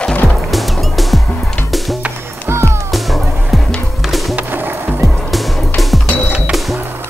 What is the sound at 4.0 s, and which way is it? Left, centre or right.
Music, centre.